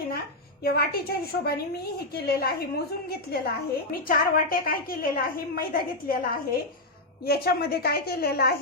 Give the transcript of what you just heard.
ना, या वाटीच्या हिशोबाने मी हे केलेलं आहे, मोजून घेतलेलं आहे. मी 4 वाट्या काय केलेलं आहे, मैदा घेतलेला आहे. याच्यामध्ये काय केलेलं आहे.